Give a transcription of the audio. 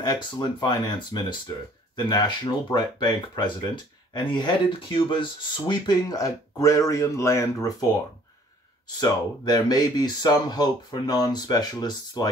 Excellent finance minister, the national bank president, and he headed Cuba's sweeping agrarian land reform. So there may be some hope for non-specialists like